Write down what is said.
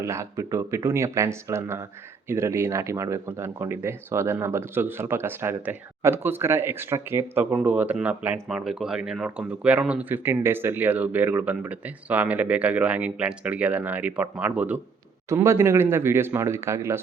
ಎಲ್ಲ ಹಾಕಿಬಿಟ್ಟು ಪಿಟೂನಿಯಾ ಪ್ಲ್ಯಾಂಟ್ಸ್ಗಳನ್ನು ಇದರಲ್ಲಿ ನಾಟಿ ಮಾಡಬೇಕು ಅಂತ ಅಂದ್ಕೊಂಡಿದ್ದೆ. ಸೊ ಅದನ್ನು ಬದುಕಿಸೋದು ಸ್ವಲ್ಪ ಕಷ್ಟ ಆಗುತ್ತೆ. ಅದಕ್ಕೋಸ್ಕರ ಎಕ್ಸ್ಟ್ರಾ ಕೇರ್ ತಗೊಂಡು ಅದನ್ನು ಪ್ಲ್ಯಾಂಟ್ ಮಾಡಬೇಕು, ಹಾಗೆಯೇ ನೋಡ್ಕೊಬೇಕು. ಅರೌಂಡ್ ಒಂದು 15 ಡೇಸಲ್ಲಿ ಅದು ಬೇರುಗಳು ಬಂದುಬಿಡುತ್ತೆ. ಸೊ ಆಮೇಲೆ ಬೇಕಾಗಿರೋ ಹ್ಯಾಂಗಿಂಗ್ ಪ್ಲ್ಯಾಂಟ್ಸ್ಗಳಿಗೆ ಅದನ್ನು ರೀಪಾಟ್ ಮಾಡ್ಬೋದು. ತುಂಬ ದಿನಗಳಿಂದ ವೀಡಿಯೋಸ್ ಮಾಡೋದಕ್ಕಾಗಿಲ್ಲ.